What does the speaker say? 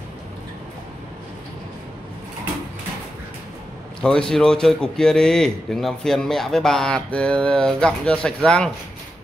Thôi Siro chơi cục kia đi, đừng làm phiền mẹ với bà gặm cho sạch răng.